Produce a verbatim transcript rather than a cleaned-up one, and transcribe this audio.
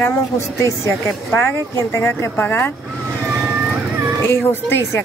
Justicia, que pague quien tenga que pagar y justicia.